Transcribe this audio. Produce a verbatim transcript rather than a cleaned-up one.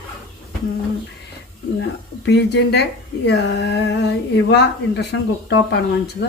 ഉം, പിന്നെ പീജിന്റെ ഇവ ഇൻഡക്ഷൻ കുക്ക് ടോപ്പാണ് വാങ്ങിച്ചത്.